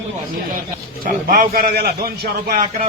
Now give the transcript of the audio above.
चला, भाव करा त्याला. 200 रुपये, 11.